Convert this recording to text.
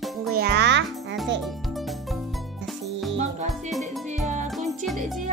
Tunggu ya, nanti kasih. Makasih Dek Zia. Kunci Dek Zia.